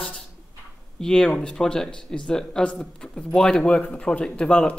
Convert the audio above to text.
Year on this project is that as the wider work of the project developed,